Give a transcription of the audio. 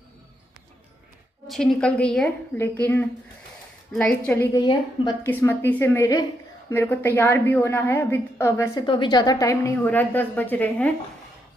अच्छी निकल गई है, लेकिन लाइट चली गई है बदकिस्मती से। मेरे को तैयार भी होना है अभी। वैसे तो अभी ज़्यादा टाइम नहीं हो रहा है, 10 बज रहे हैं।